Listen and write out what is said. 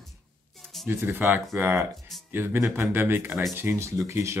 Due to the fact that there's been a pandemic and I changed location.